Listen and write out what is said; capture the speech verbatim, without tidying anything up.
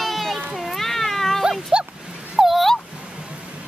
Turn around.